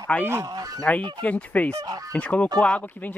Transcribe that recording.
Aí o que a gente fez? A gente colocou a água que vem